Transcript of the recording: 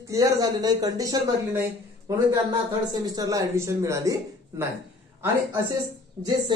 Clear झाली नाही, condition भरली नाही, म्हणून त्यांना थर्ड सेमिस्टरला ॲडमिशन मिळाली नाही. आणि असे जे